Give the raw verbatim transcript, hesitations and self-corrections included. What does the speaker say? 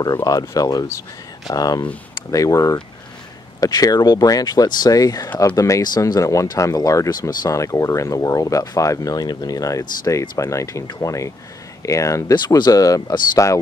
Order of Odd Fellows. Um, they were a charitable branch, let's say, of the Masons, and at one time the largest Masonic order in the world, about five million of them in the United States by nineteen twenty. And this was a, a style